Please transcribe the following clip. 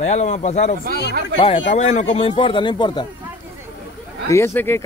Allá lo van a pasar. Sí, vaya, está bueno, como importa, no importa. ¿Y ese qué?